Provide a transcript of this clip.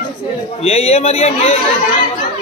ये मरियम ये।